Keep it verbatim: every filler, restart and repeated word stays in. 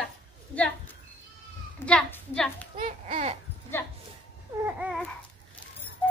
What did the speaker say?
जा जा जा जा।